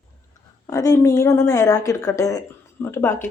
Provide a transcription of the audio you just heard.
അത് ഈ മീനൊന്ന് നേരാക്കി എടുക്കട്ടെ, എന്നിട്ട് ബാക്കി.